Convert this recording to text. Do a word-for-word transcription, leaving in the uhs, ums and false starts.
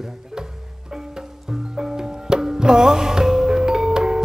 Lo.